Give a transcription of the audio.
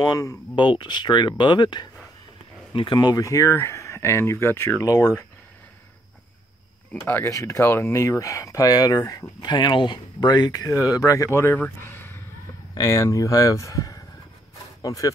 One bolt straight above it. And you come over here and you've got your lower, I guess you'd call it a knee pad or panel brake, bracket, whatever. And you have 150.